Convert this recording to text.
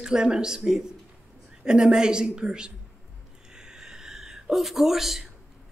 Clemens Smith, an amazing person. Of course,